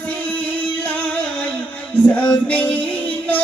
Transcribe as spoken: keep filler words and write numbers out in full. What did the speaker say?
ওসিলায় জমিন।